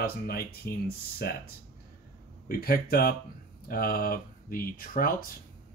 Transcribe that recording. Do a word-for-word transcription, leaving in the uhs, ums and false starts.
nineteen set. We picked up uh, the Trout.